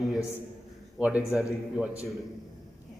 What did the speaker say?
Years, what exactly you achieved?